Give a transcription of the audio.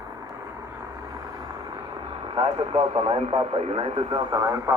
United Delta 9 Papa, United Delta 9 Papa.